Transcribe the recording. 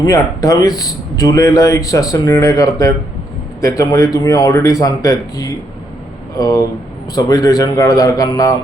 तुम्ही 28 जुलैला एक शासन निर्णय करतायत, त्याच्यामध्ये तुम्ही ऑलरेडी सांगतायत की सफेद रेशन कार्ड धारकांना.